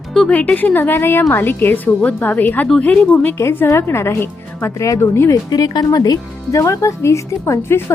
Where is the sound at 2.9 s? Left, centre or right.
Centre.